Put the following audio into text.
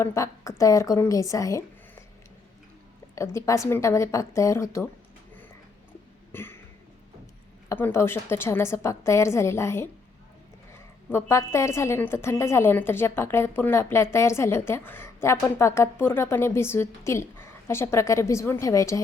पाक तयार करून घ्यायचा आहे. अगदी 5 मिनिटामध्ये पाक तयार होतो. आपण पाहू शकतो छान असा पाक तयार झालेला आहे. व पाक तयार झाल्यानंतर, थंड झाल्यानंतर ज्या पाकळ्या पूर्ण आपल्या तयार झाल्या होत्या त्या आपण पाकात पूर्णपणे भिजतील अशा प्रकारे भिजवून ठेवायच्या आहे.